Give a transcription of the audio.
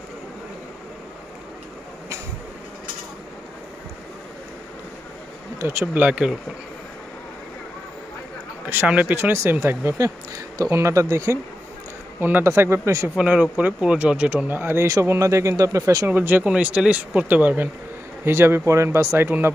এটা হচ্ছে ব্ল্যাকের উপর, সামনে পিছনে সেম থাকবে। ওকে, তো ওড়নাটা দেখি, ওড়নাটা থাকবে আপনি শিফনের উপরে, পুরো জর্জেট ওড়না। আর এইসব ওড়না দিয়ে কিন্তু আপনি ফ্যাশনেবল যে কোনো স্টাইলিশ পরতে পারবেন, হিজাবি পরেন বা সাইড ওড়না।